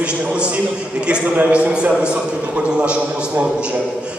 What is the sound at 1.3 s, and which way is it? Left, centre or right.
A man's voice, right.